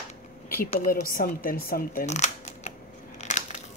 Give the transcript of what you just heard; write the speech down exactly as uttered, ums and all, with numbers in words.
Keep a little something, something.